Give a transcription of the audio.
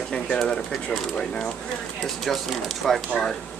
I can't get a better picture of it right now. Just adjusting my tripod.